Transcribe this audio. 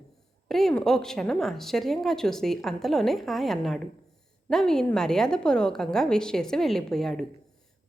ప్రేమ్ ఓ క్షణం ఆశ్చర్యంగా చూసి అంతలోనే హాయ్ అన్నాడు. నవీన్ మర్యాదపూర్వకంగా విష్ చేసి వెళ్ళిపోయాడు.